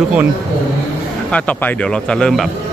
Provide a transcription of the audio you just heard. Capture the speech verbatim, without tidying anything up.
ทุกคน อ่ะต่อไปเดี๋ยวเราจะเริ่มแบบ